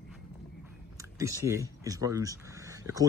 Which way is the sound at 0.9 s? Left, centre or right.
Centre.